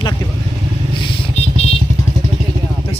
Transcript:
लागते बघ.